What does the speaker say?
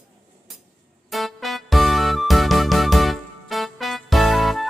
(no speech)